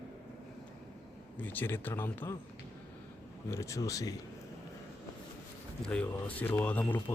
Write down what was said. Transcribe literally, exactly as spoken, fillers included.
మీ చరిత్రనంతా మీరు చూసి దైవ ఆశీర్వాదములు.